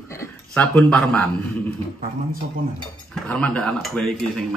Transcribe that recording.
Sabun Parman. Parman sapa nang? Parman ndak anak buah iki sing.